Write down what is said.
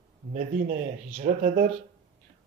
Medine'ye hicret eder.